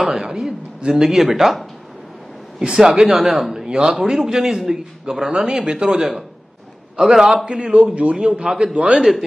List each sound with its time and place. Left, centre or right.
0.0 s a man's voice: centre
2.7 s a man's voice: centre
3.5 s a man's voice: centre
5.9 s a man's voice: centre
7.0 s a man's voice: centre
7.7 s speech: right
8.2 s a man's voice: centre